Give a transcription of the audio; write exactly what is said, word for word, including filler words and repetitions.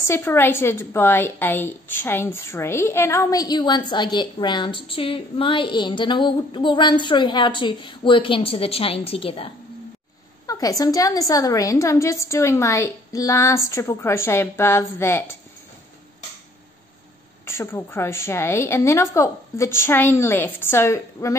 Separated by a chain three, and I'll meet you once I get round to my end, and I will we'll run through how to work into the chain together. Okay, so I'm down this other end. I'm just doing my last triple crochet above that triple crochet, and then I've got the chain left. So remember,